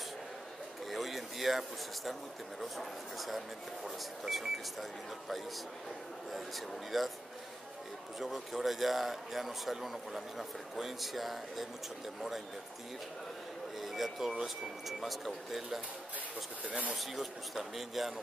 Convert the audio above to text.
Que hoy en día pues están muy temerosos, desgraciadamente, por la situación que está viviendo el país de inseguridad. Pues yo veo que ahora ya no sale uno con la misma frecuencia, ya hay mucho temor a invertir, ya todo lo es con mucho más cautela. Los que tenemos hijos pues también ya no.